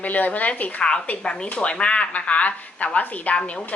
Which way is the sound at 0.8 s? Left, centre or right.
Centre.